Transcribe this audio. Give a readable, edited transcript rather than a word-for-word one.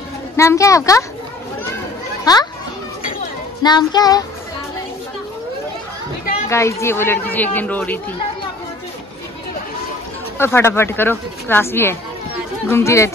नाम क्या है आपका? हाँ, नाम क्या है? गाइस ये वो लड़की जो एक दिन रो रही थी। और फटाफट करो, क्लास भी है, घूमती रहती।